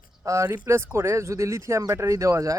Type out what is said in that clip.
Replace করে যদি lithium battery দেওয়া যায়।